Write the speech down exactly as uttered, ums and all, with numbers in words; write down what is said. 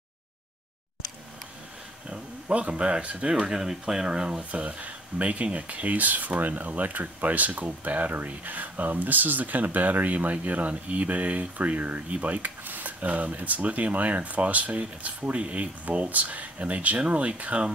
Welcome back. Today we're going to be playing around with uh, making a case for an electric bicycle battery. Um, this is the kind of battery you might get on eBay for your e-bike. Um, it's lithium iron phosphate. It's forty-eight volts, and they generally come